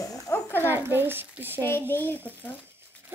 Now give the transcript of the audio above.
O kadar değişik bir şey. Değil kutu.